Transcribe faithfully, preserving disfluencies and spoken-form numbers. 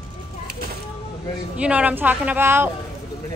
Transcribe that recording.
You know what I'm talking about?